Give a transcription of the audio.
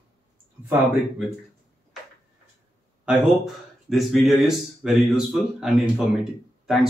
fabric width. I hope this video is very useful and informative. Thanks.